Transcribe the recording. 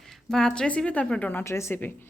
ভাত রেসিপি, তারপর donut recipe.